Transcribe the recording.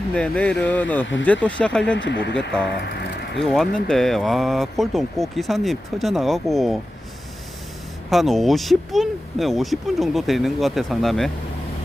네, 내일은 언제 또 시작할련지 모르겠다. 이거 왔는데 와, 콜도 없고 기사님 터져나가고 한 50분? 네, 50분 정도 되는 것 같아, 상담에.